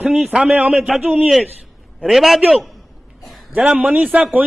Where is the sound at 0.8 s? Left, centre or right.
Centre.